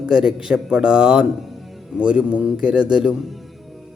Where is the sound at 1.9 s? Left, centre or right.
Centre.